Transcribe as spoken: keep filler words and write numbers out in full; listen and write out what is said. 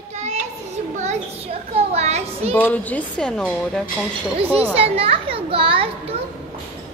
Esses bolos de chocolate. Bolo de cenoura com chocolate. Os de cenoura que eu gosto.